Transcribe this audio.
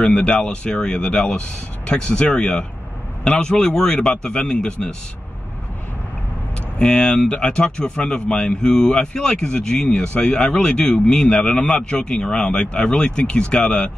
In the Dallas area, the Dallas, Texas area. And I was really worried about the vending business. And I talked to a friend of mine who I feel like is a genius. I really do mean that, and I'm not joking around. I really think he's got a